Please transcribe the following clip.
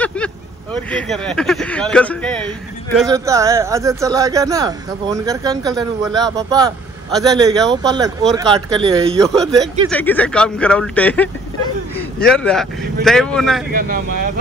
और क्या कर रहा है? कसता है, अजय चला गया ना तो फोन करके अंकल तेन बोला पापा अजय ले गया वो पालक और काट के ले आई। यो देख किसे किसे काम करा उल्टे यार रहा तय वो ना। का नाम आया था।